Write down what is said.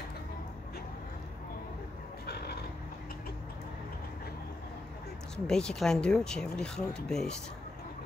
Het is een beetje een klein deurtje voor die grote beest.